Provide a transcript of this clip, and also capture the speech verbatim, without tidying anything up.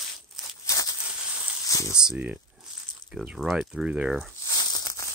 You can see it goes right through there.